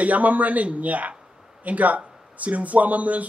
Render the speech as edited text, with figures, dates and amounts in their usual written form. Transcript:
Yɛ amammerɛ no nyɛ a, nka Sirimfoɔ amammerɛ nso.